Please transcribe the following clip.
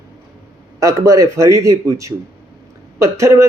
અકબરે ફરીથી પૂછ્યું, પથ્થરમાં